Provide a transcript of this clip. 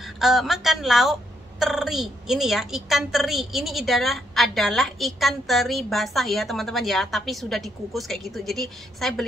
Makan lauk teri ini ya, ikan teri. Ini adalah ikan teri basah ya teman-teman ya, tapi sudah dikukus kayak gitu. Jadi saya beli.